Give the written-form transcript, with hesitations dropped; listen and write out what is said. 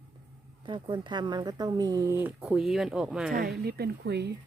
ถ้าคนทำมันก็ต้องมีขุยมันออกมา ใช่ นี่เป็นขุย